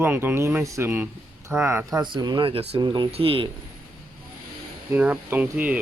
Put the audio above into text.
ช่วงตรงนี้ไม่ซึม ถ้าซึมน่าจะซึมตรงที่ นี่นะครับ ตรงที่